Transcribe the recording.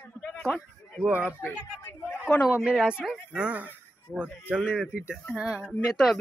कौन? वो आपके। कौन हुआ मेरे हस्बैंड? हाँ, वो चलने में फिट है। हाँ, मैं तो अभी।